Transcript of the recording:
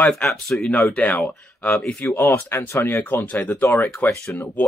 I have absolutely no doubt if you asked Antonio Conte the direct question, what